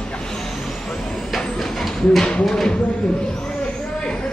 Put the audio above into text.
There's 40 seconds.